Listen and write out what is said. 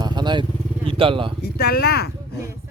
하나에 2달러. 2달러?